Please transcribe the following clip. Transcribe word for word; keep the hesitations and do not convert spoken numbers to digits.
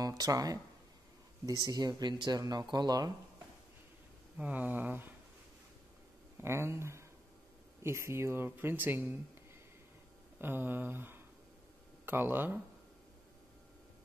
Try this here printer no color, uh, and if you're printing uh, color.